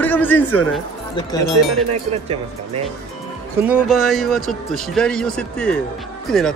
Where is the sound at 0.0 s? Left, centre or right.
Centre.